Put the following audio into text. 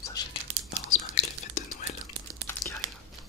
Sachez que malheureusement avec les fêtes de Noël qui arrivent,